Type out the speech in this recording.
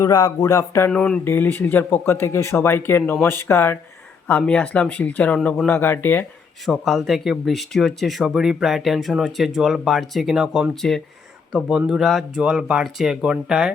বন্ধুরা, good afternoon. Daily Silchar পক্ষ থেকে সবাইকে নমস্কার। আমি আসলাম শিলচর অন্নপূর্ণা ঘাটে। সকাল থেকে বৃষ্টি হচ্ছে, সবেরই প্রায় টেনশন হচ্ছে জল বাড়ছে কিনা কমছে। তো বন্ধুরা, জল বাড়ছে ঘন্টায়।